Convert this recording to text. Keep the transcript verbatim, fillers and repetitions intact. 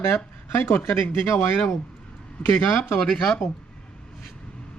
นะครับ ให้กดกระดิ่งทิ้งเอาไว้นะผม โอเคครับ สวัสดีครับผม